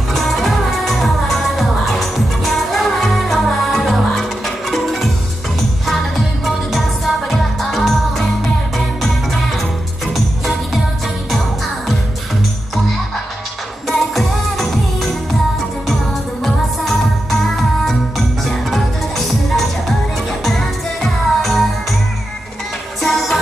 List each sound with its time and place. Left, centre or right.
0.1 s music: centre
7.2 s music: centre
10.1 s music: centre
13.8 s music: centre
16.4 s music: centre
23.0 s music: centre